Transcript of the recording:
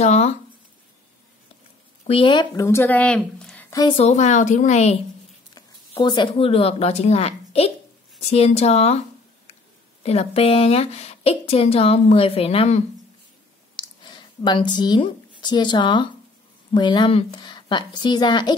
Cho QF, đúng chưa các em? Thay số vào thì lúc này cô sẽ thu được đó chính là x chia cho, đây là P nhé, x chia cho 10,5 bằng 9 chia cho 15. Vậy suy ra x.